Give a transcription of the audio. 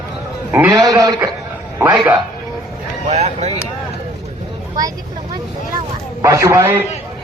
निळा नाही का? बाशुबाई.